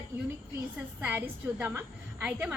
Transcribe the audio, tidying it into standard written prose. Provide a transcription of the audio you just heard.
Unique pieces saris చూద్దామా? అయితే.